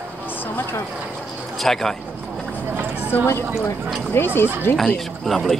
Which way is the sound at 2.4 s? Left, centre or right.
Right.